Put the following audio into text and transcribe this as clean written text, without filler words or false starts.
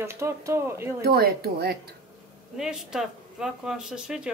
Jel to to ili? To je to, eto. Ništa, ako vam se svidio.